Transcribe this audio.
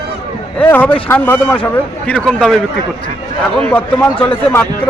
এ হবে শান ভাদ মাস হবে। কিরকম দামে বিক্রি করছেন? এখন বর্তমান চলেছে মাত্র।